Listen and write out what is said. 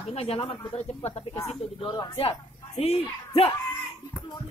Bintang jangan lama, putar cepat tapi ke situ didorong. Siap. Siap.